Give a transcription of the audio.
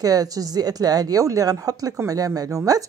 تجزئه العالية واللي غنحط لكم عليها معلومات.